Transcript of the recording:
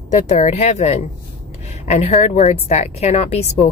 The third heaven, and heard words that cannot be spoken.